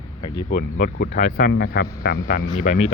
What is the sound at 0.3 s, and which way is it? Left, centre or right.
Speech, left.